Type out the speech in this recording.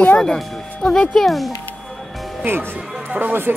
Anda. Vou ver que anda. Gente, pra você.